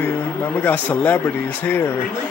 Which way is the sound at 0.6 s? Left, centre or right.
Left.